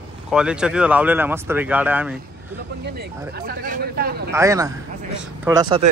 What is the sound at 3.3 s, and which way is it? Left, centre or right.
Speech, right.